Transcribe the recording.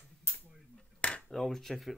And always check if it